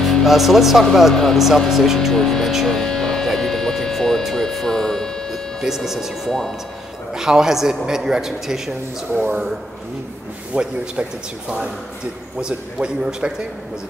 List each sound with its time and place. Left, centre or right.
0.0 s speech: centre
2.1 s speech: centre
2.5 s music: centre
4.2 s a sound: centre
5.6 s a man's voice: centre
9.1 s speech: right
10.5 s a man's voice: centre
12.4 s a man's voice: centre